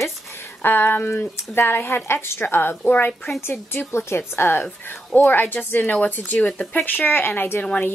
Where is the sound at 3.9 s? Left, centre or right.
Left.